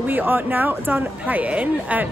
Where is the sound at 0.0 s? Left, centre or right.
Centre.